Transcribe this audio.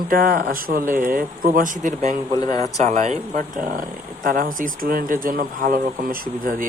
এটা আসলে প্রবাসীদের ব্যাংক বলে তারা চালায়, বাট তারা হচ্ছে স্টুডেন্টের জন্য ভালো রকমের সুবিধা দিয়ে।